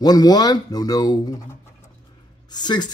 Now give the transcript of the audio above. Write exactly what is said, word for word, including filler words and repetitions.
one one, no, no. sixty.